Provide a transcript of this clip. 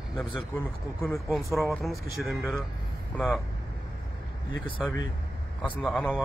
Mine, bizler kómek qolın sorap atırmız kesheden beri. Mına eki sábiy, qasında analar.